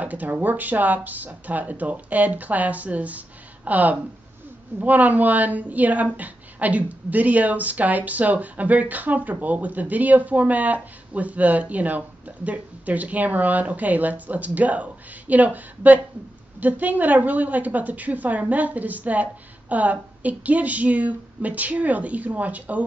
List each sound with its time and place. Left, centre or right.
0.0 s speech: right